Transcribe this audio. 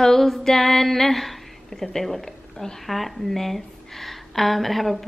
Toes done because they look a hot mess. And I have a